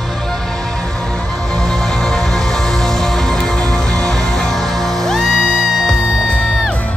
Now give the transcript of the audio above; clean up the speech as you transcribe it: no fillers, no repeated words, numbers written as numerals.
(no speech)